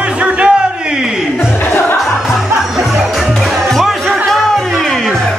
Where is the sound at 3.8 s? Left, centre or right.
Centre.